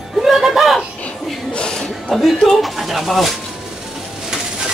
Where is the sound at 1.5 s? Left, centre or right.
Centre.